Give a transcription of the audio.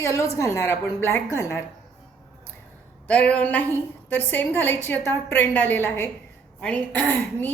येलोच घालणार, आपण ब्लॅक घालणार. तर नाही, तर सेम घालायची आता ट्रेंड आलेला आहे. आणि मी.